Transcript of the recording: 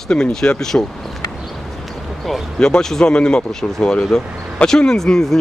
Мені, чи я пішов? Я бачу, з вами нема про що розмовляти, да? А чого ви не